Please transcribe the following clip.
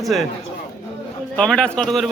Tomato কত করে?